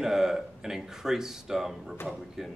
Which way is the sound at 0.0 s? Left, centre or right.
Centre.